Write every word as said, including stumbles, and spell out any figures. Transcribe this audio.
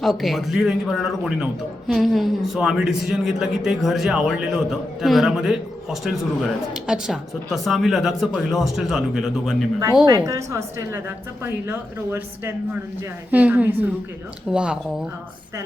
Okay. मधली range भरणारं कोणी नव्हतं. हम्म, हम्म, हम्म. सो आम्ही डिसिजन घेतला की ते घर जे आवडलेलं होतं त्या घरामध्ये हॉस्टेल सुरू करायचं. अच्छा. सो तसं आम्ही लडाखचं पहिलं हॉस्टेल चालू केलं दोघांनी मिळून. बॅकपॅकर्स हॉस्टेल लडाखचं पहिलं रोवर्स डेन म्हणून जे आहे ते आम्ही सुरू केलं. वाव. अ, त्याला.